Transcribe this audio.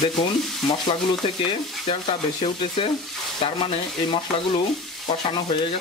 দেখুন মশলাগুলো থেকে তেলটা ভেসে উঠেছে, তার মানে এই মশলাগুলো কষানো হয়ে গেছে।